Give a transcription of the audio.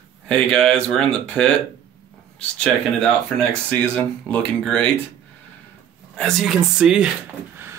Hey guys, we're in the pit. Just checking it out for next season. Looking great. As you can see.